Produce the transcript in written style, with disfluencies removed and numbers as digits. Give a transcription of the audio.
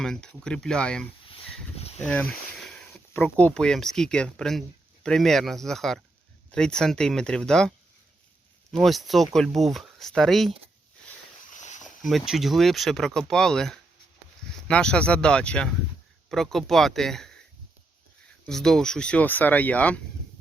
Укріпляємо. Прокопуємо скільки примерно, Захар? 30 сантиметрів, да? Ну, ось цоколь був старий. Ми чуть глибше прокопали. Наша задача прокопати вздовж усього сарая.